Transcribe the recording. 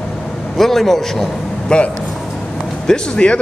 A little emotional, but this is the other